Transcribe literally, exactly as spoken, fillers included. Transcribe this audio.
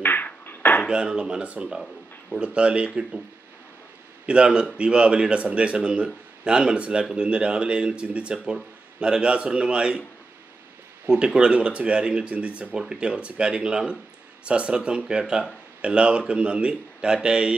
നൽകാനുള്ള മനസ്സുണ്ടാവണം, കൊടുത്താലേ കിട്ടൂ. ഇതാണ് ദീപാവലിയുടെ സന്ദേശമെന്ന് ഞാൻ മനസ്സിലാക്കുന്നു. ഇന്ന് രാവിലെ ഇങ്ങനെ ചിന്തിച്ചപ്പോൾ, നരകാസുരനുമായി കൂട്ടിക്കുഴഞ്ഞ് കുറച്ച് കാര്യങ്ങൾ ചിന്തിച്ചപ്പോൾ കിട്ടിയ കുറച്ച് കാര്യങ്ങളാണ്. സശ്രദ്ധം കേട്ട എല്ലാവർക്കും നന്ദി. ടാറ്റാ.